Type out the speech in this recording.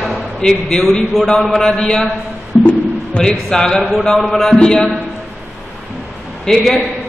एक देवरी गोडाउन बना दिया और एक सागर गोडाउन बना दिया, ठीक है।